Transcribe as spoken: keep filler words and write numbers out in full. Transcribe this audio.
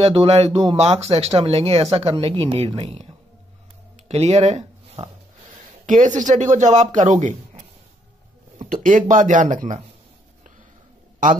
या दो लाइन लिख दूं, मार्क्स एक्स्ट्रा मिलेंगे, ऐसा करने की नीड नहीं है। क्लियर है? हाँ। केस स्टडी को जब आप करोगे तो एक बात ध्यान रखना।